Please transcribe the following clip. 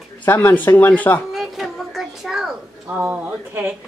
Saman sengwan so. Oh, okay.